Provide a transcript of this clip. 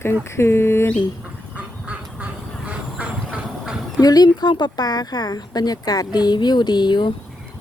กลางคืน อยู่ริมคลองประปาค่ะ บรรยากาศดีวิวดีอยู่